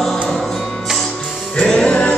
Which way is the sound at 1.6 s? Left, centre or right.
Centre.